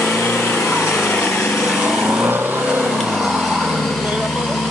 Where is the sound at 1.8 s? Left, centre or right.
Centre.